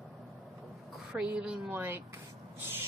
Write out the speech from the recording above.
Craving like